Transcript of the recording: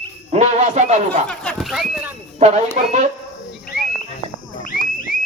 नेवासा तालुका चढाई करतो.